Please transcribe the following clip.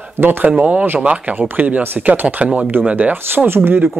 D'entraînement, Jean-Marc a repris ses 4 entraînements hebdomadaires, sans oublier de